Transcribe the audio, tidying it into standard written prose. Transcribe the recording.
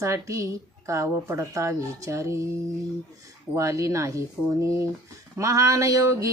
साठी काव पडता विचारी, वाली नाही कोणी महान योगी.